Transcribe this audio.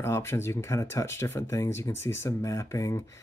Options, you can kind of touch different things. You can see some mapping.